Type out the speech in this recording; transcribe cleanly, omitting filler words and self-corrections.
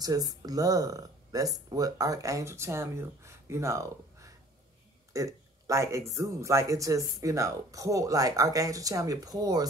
Just love. That's what Archangel Chamuel, you know, it like exudes. Like it just, you know, pour, like Archangel Chamuel pours.